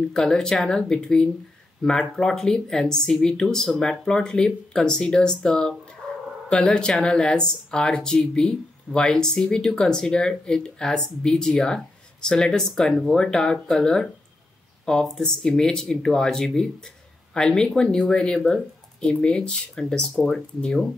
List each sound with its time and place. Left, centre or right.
0.1 s speech: centre
15.0 s speech: centre
20.3 s speech: centre